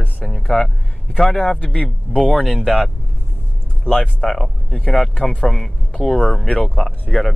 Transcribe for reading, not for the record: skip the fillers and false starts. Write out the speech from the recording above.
And you kind of have to be born in that lifestyle. You cannot come from poor or middle class. You gotta